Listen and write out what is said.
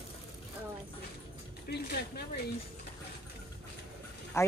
Oh, I see. Brings back memories.